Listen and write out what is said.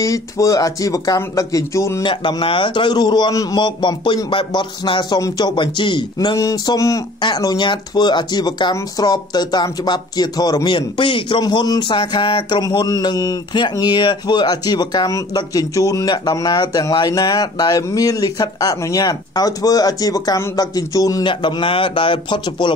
ធ្វើអាជីវកម្មដឹកជញ្ជូនអ្នកដំណើរត្រូវរួសរាន់មកបំពេញបែបបទស្នើសុំចុះបញ្ជី និងសុំអនុញ្ញាតធ្វើអាជីវកម្មស្របទៅតាមច្បាប់ជាធរមាន។ 2 ក្រុមហ៊ុនសាខាក្រុមហ៊ុននិងភ្នាក់ងារធ្វើអាជីវកម្មដឹកជញ្ជូនអ្នកដំណើរទាំងឡាយណាដែលមានលិខិតអនុញ្ញាតឲ្យធ្វើអាជីវកម្មដឹកជញ្ជូនអ្នកដំណើរដែលផុតសុពល